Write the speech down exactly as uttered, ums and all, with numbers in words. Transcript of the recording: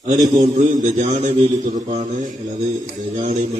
அதனை போன்று இந்த யானை வேலி தொடர்பான அல்லது இந்த யானை.